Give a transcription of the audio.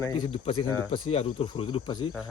পিছে দুখ পাইছে, এখানে দুখ পাইছি আৰু তোৰ ভৰিতো দুখ পাইছি।